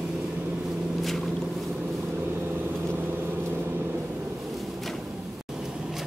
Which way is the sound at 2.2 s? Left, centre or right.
Right.